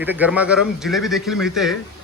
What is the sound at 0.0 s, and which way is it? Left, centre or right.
Speech, centre.